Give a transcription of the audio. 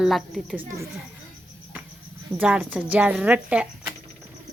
लागते तसली जाडचं जाड रट्ट्या.